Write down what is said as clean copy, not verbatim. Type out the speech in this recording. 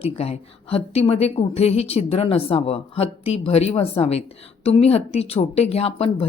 आहे. हत्तीमध्ये कुठेही छिद्र नसावं, हत्ती भरीव असावेत. तुम्ही हत्ती छोटे घ्या पण.